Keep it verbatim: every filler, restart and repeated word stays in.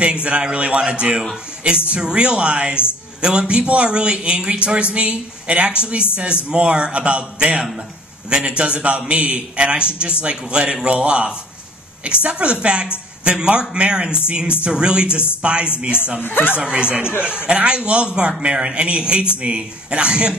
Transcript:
Things that I really want to do is to realize that when people are really angry towards me, it actually says more about them than it does about me, and I should just like let it roll off. Except for the fact that Marc Maron seems to really despise me some for some reason. And I love Marc Maron, and he hates me, and I am